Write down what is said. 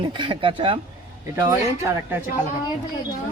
কাঁচা আম, এটা অরেঞ্জ, আর একটা আছে কালাকাট্টা।